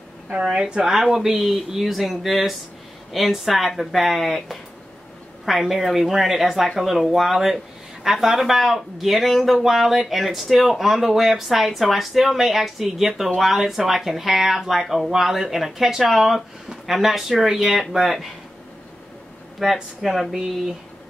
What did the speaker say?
All right, so I will be using this inside the bag, primarily wearing it as like a little wallet. I thought about getting the wallet, and it's still on the website, so I still may actually get the wallet so I can have like a wallet and a catch-all. I'm not sure yet, but that's gonna be